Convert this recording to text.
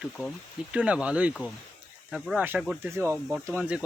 একটু কম, একটু না ভালোই কম। তারপরে আশা করতেছি বর্তমান যে।